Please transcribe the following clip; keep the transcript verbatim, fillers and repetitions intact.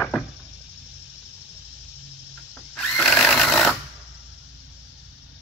(no speech)